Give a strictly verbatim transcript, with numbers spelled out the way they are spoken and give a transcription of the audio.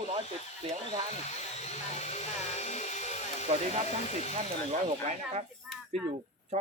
น้อยปิดเสียงไม่ทัน สวัสดีครับทั้งสิบท่านกับหนึ่งร้อยหกไลค์นะครับ ที่อยู่ช่อง